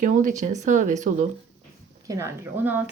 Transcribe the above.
Olduğu için sağı ve solu kenarları 16.